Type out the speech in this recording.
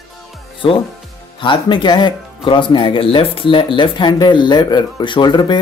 सो हाथ में क्या है, क्रॉस नहीं आएगा, लेफ्ट हैंड है लेफ्ट शोल्डर पे।